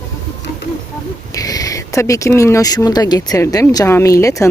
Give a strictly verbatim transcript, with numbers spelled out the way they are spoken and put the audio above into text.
Tabii ki minnoşumu da getirdim. Camiyle tanıştım.